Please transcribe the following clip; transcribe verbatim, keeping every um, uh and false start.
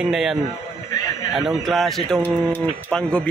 Na yan. Anong klase itong panggobyerno?